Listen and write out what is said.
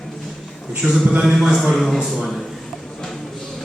Якщо запитань немає, ставлю на голосування.